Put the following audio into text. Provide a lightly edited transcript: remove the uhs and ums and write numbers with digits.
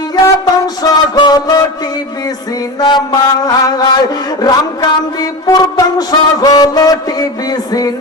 ধ্বংস হলো টিভি সিনেমায়, রামকান্দিপুর ধ্বংস হলো টিভি।